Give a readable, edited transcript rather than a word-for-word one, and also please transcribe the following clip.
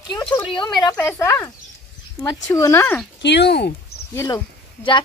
क्यों छू रही हो मेरा पैसा? मत छुओ ना। क्यों? ये लो जा।